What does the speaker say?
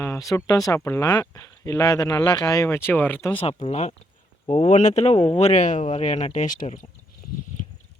சுட்டும் சாப்பிட்லாம், இல்லை அதை நல்லா காய வச்சு வறுத்தும் சாப்பிட்லாம். ஒவ்வொன்றுத்தில் ஒவ்வொரு வகையான டேஸ்ட் இருக்கும்.